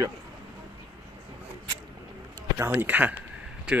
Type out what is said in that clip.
然后你看这个。